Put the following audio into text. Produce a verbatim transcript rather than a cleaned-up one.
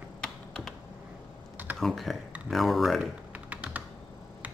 Okay, now we're ready.